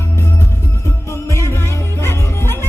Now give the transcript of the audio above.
ไม่รักก็